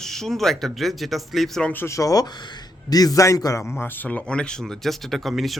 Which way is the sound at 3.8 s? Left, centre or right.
Left.